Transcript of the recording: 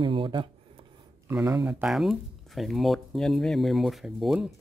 11 đâu, mà nó là 8,1 nhân với 11,4.